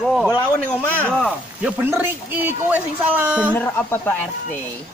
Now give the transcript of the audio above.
Nggo lawuh ning omah. Iya. Ya bener iki, kowe sing salah. Bener apa to, RT?